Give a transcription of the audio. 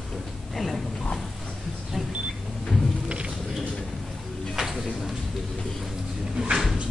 Έλα.